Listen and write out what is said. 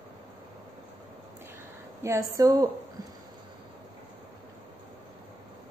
Yeah, so.